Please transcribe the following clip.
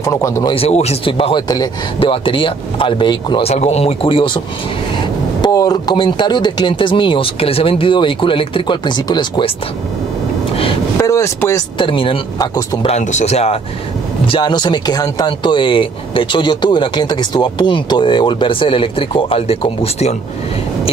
Cuando uno dice, uy, estoy bajo de batería, al vehículo. Es algo muy curioso. Por comentarios de clientes míos que les he vendido vehículo eléctrico, al principio les cuesta, pero después terminan acostumbrándose, o sea, ya no se me quejan tanto de hecho, yo tuve una clienta que estuvo a punto de devolverse del eléctrico al de combustión.